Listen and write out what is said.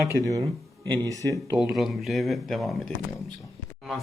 Ediyorum. En iyisi dolduralım lüleye ve devam edelim yolumuza.